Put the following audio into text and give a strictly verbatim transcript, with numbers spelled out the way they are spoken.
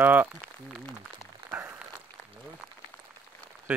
Ja.